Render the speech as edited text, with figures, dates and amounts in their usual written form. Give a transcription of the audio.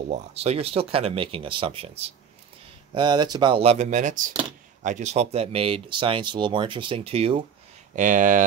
Law. So you're still kind of making assumptions. That's about 11 minutes. I just hope that made science a little more interesting to you. And